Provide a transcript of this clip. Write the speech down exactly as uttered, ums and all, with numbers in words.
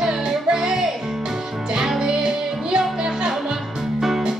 Hooray, down in Yokohama.